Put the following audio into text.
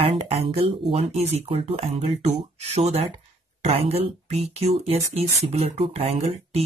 And angle 1 is equal to angle 2. Show that triangle PQS is similar to triangle.